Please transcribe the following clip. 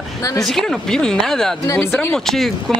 No, no. Ni siquiera nos pidieron nada. Tipo, entramos, che, ¿cómo